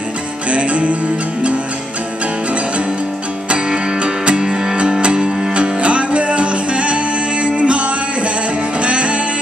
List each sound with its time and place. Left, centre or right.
0.5 s music: right
5.5 s music: right
8.8 s music: right